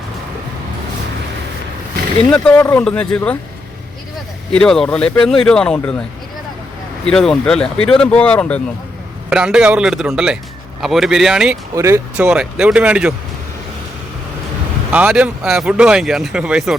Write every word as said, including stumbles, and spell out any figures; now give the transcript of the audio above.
ഇന്നത്തെ ഓർഡർ ഉണ്ടെന്ന് ചേച്ചി ഇവിടെ? ഇരുപത് ഓർഡർ അല്ലേ? ഇപ്പോൾ എന്നും ഇരുപതാണോ കൊണ്ടുവരുന്നത്? ഇരുപത് കൊണ്ടുവരും അല്ലേ? അപ്പോൾ ഇരുപതും പോകാറുണ്ട് എന്നും. രണ്ട് കവറിൽ എടുത്തിട്ടുണ്ടല്ലേ? അപ്പോൾ ഒരു ബിരിയാണി, ഒരു ചോറ്. ഇതേ കുട്ടി മേടിച്ചോ. ആദ്യം ഫുഡ് വാങ്ങിക്കാം, പൈസ.